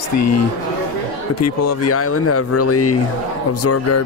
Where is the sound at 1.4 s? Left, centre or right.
Left.